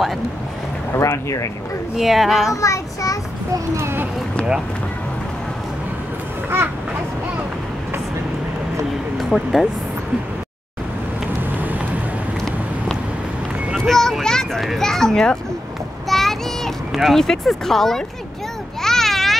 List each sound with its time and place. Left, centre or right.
0.9 s a child's voice: left
2.0 s a child's voice: centre
2.5 s a child's voice: left
3.7 s a child's voice: right
9.2 s speech: centre
11.5 s vehicle: right
13.7 s a sound: centre
14.6 s children playing: centre
16.1 s a sound: centre